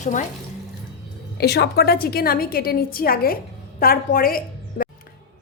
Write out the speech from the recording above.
সময় এই সবকটা চিকেন আমি কেটে নিচ্ছি আগে, তারপরে।